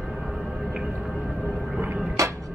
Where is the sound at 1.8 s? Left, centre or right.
Right.